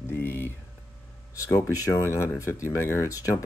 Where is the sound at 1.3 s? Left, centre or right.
Left.